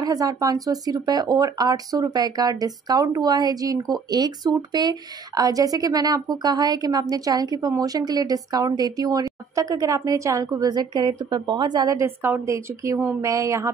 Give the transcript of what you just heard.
4580 रुपये और 800 रुपये का डिस्काउंट हुआ है जी इनको एक सूट पे। जैसे कि मैंने आपको कहा है कि मैं अपने चैनल की प्रमोशन के लिए डिस्काउंट देती हूँ और अब तक अगर आप मेरे चैनल को विज़िट करें तो मैं बहुत ज़्यादा डिस्काउंट दे चुकी हूँ। मैं यहाँ।